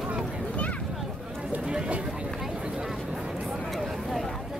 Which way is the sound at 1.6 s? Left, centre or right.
Right.